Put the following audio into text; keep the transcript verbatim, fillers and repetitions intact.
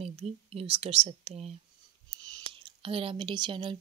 में भी यूज़ कर सकते हैं। अगर आप मेरे चैनल।